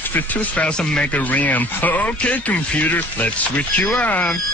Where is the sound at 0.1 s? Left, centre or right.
Left.